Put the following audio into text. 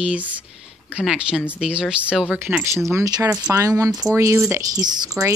These connections. These are silver connections. I'm going to try to find one for you that he scraped.